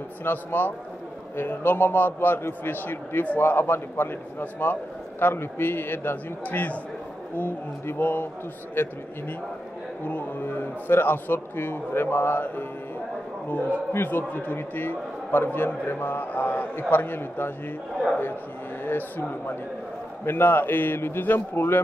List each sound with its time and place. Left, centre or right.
0.2 s a man's voice: left
10.0 s a man's voice: left
18.9 s a man's voice: left